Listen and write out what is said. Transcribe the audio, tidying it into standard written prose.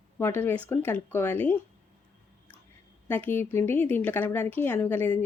Water వేసుకొని కలుపుకోవాలి. నాకు ఈ పిండి దీంట్లో కలపడానికి అనువుగా లేదని.